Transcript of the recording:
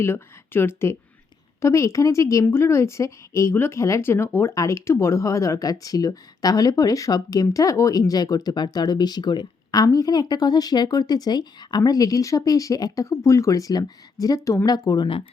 চড়তে। তবে এখানে যে গেমগুলো রয়েছে এইগুলো খেলার জন্য ওর আরেকটু বড় হওয়া দরকার ছিল, তাহলে পরে সব গেমটা ও এনজয় করতে পারতো আরও বেশি করে। আমি এখানে একটা কথা শেয়ার করতে চাই, আমরা লিটল শপে এসে একটা খুব ভুল করেছিলাম, যেটা তোমরা করো না।